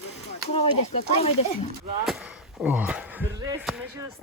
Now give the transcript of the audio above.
Корова йде сюди, корова йде сюди. О. Держись, ми через.